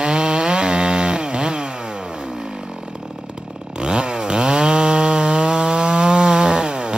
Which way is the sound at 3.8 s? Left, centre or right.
Right.